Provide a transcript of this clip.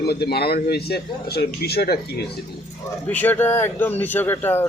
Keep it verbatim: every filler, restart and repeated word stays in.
মধ্যে মারামারি হয়েছে, আসলে বিষয়টা কি হয়েছে? বিষয়টা একদম নিছক একটা।